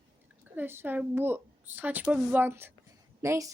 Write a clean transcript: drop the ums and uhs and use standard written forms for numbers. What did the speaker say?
Arkadaşlar, bu saçma bir bant. Neyse.